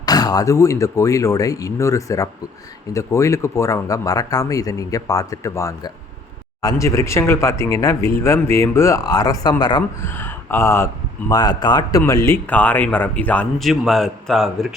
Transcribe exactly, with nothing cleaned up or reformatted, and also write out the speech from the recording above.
அதுவும் இந்த கோயிலோட இன்னொரு சிறப்பு. இந்த கோயிலுக்கு போகிறவங்க மறக்காமல் இதை நீங்கள் பார்த்துட்டு வாங்க. அஞ்சு விருட்சங்கள் பார்த்தீங்கன்னா வில்வம், வேம்பு, அரசமரம், ம காட்டு மல்லி, காரை மரம். இது அஞ்சு ம த விருட்ச.